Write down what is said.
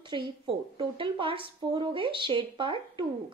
3 4, total parts 4 हो गए, shade part 2 हो गए।